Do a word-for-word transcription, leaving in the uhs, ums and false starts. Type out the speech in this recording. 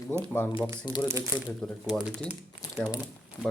বা আনবক্সিং করে দেখবো ভেতরের কোয়ালিটি কেমন। বা।